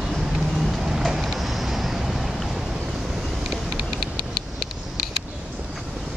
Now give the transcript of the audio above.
(no speech)